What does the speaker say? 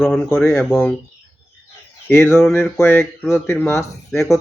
গ্রহণ করে এবং এই ধরনের কয়েক প্রজাতির মাছ।